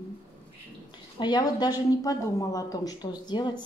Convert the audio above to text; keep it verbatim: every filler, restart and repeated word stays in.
А я вот даже не подумала о том, что сделать.